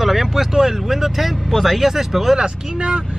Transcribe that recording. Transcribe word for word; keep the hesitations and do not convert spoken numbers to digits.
Le habían puesto el window tint, pues ahí ya se despegó de la esquina.